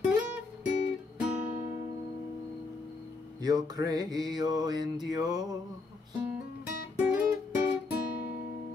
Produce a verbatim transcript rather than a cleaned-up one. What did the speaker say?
Yo creo en Dios.